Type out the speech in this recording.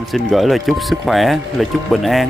Xin gửi lời chúc sức khỏe, lời chúc bình an.